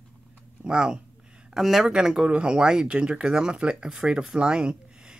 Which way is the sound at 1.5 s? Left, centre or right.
Centre.